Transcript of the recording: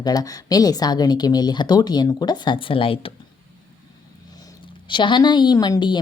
ಮೇಲೆ ಸಾಗಾಣಿಕೆ ಮೇಲೆ ಹತೋಟಿಯನ್ನು ಕೂಡ ಸಾಧಿಸಲಾಯಿತು. ಶಹನಾಯಿ ಮಂಡಿ.